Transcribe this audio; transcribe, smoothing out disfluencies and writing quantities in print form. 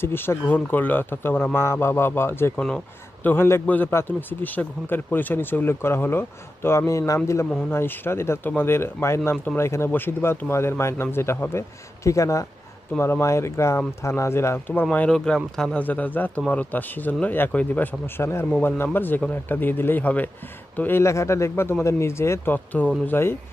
চিকিৎসা গ্রহণ করলো, অর্থাৎ তোমরা মা বাবা বা যে কোনো। তো ওখানে লিখবো যে প্রাথমিক চিকিৎসা গ্রহণকারী পরিচয় নিচে উল্লেখ করা হলো। তো আমি নাম দিলাম মোহনা ইশরাত, এটা তোমাদের মায়ের নাম তোমরা এখানে বসিয়ে দিবা, তোমাদের মায়ের নাম যেটা হবে। ঠিকানা তোমার মায়ের গ্রাম, থানা, জেলা, তোমার মায়েরও গ্রাম, থানা, জেলা যা তোমারও তার সেজন্য একই দিবা, সমস্যা নেই। আর মোবাইল নাম্বার যে কোনো একটা দিয়ে দিলেই হবে। তো এই লেখাটা লিখবা তোমাদের নিজের তথ্য অনুযায়ী।